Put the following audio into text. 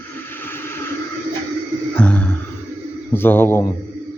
Загалом.